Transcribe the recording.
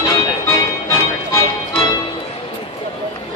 Know that. That hurts me.